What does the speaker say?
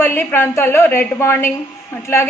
ప్రాంతాల్లో red warning, అట్లాగే.